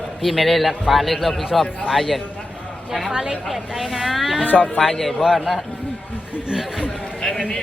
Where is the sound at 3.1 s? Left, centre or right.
Centre.